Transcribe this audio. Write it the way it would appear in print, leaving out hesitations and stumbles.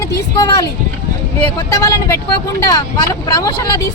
తీసుకోవాలి. కొత్త వాళ్ళని పెట్టుకోకుండా వాళ్ళకు ప్రమోషన్లు.